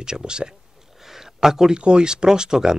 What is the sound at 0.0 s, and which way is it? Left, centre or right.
Speech, right.